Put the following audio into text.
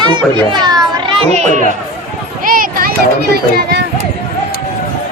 சூப்பர்யா, சூப்பர்யா. 7-5.